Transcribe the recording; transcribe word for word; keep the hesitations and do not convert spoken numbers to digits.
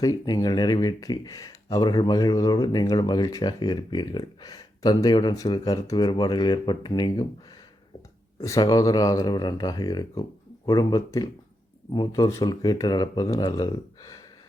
நீங்கள் நிறைவேற்றி அவர்கள் மகிழ்வதோடு நீங்களும் மகிழ்ச்சியாக இருப்பீர்கள். தந்தையுடன் சிறு கருத்து வேறுபாடுகள் ஏற்பட்டு நீங்கும். சகோதர ஆதரவு நன்றாக இருக்கும். குடும்பத்தில் மூத்தோர் சொல் கேட்டு நடப்பது நல்லது.